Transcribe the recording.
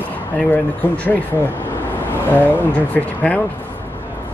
Anywhere in the country for £150.